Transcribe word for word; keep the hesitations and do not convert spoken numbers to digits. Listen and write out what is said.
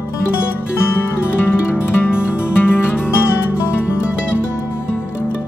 (no speech)